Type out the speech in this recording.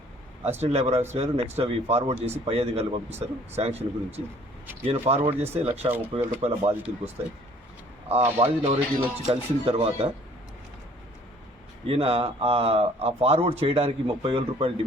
Assistant labour officer గారు next అవి forward చేసి పై అధికారులు పంపిస్తారు శాంక్షన్ గురించి. ఈయన ఫార్వర్డ్ చేస్తే 1,30,000 రూపాయల బాధితులకు వస్తాయి. ఆ బాధితులు ఎవరైతే ఈయన వచ్చి కలిసిన తర్వాత ఈయన ఆ ఫార్వర్డ్ చేయడానికి 30,000 రూపాయలు.